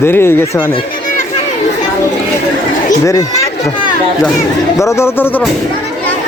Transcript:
দেরি হয়ে গেছে অনেক দেরি। যা, ধরো ধরো ধরো ধরো।